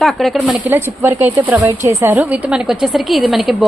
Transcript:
అక్కడక్కడ మనకి ఇలా చిప్ వర్క్ అయితే ప్రొవైడ్ చేశారు. విత్ మనకి వచ్చేసరికి ఇది మనకి.